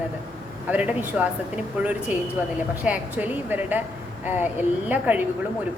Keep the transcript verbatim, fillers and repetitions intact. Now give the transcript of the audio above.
അവരുടെ വിശ്വാസത്തിന് ഇപ്പോഴും ഒരു ചേഞ്ച് വന്നില്ല. പക്ഷേ ആക്ച്വലി ഇവരുടെ എല്ലാ കഴിവുകളും ഒരു.